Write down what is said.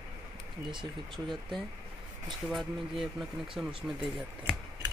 जैसे फिक्स हो जाते हैं उसके बाद में ये अपना कनेक्शन उसमें दे जाता है।